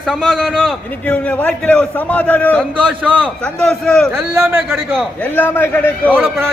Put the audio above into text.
சமாதானம். இன்னைக்கு உங்க வாழ்க்கையில ஒரு சமாதானம், சந்தோஷம், சந்தோஷம் எல்லாமே கிடைக்கும். எல்லாமே கிடைக்கும். கவலைப்படாதீங்க.